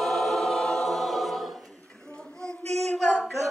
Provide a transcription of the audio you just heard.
Come and be welcome.